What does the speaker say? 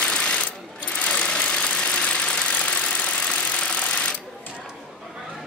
(no speech)